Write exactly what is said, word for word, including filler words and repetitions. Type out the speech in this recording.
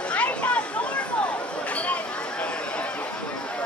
I'm not normal.